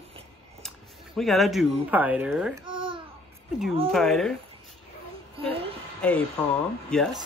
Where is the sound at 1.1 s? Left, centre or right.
Centre.